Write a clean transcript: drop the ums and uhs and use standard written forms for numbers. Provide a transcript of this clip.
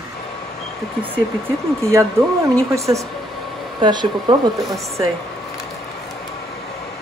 Такі всі апетитненькі. Я думаю, мені хочеться перший попробувати ось цей.